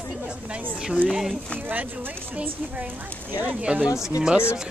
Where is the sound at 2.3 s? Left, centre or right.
Right.